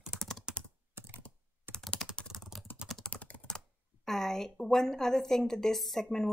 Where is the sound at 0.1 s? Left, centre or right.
Centre.